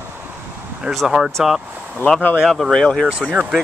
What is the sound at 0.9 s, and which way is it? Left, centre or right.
Speech, centre.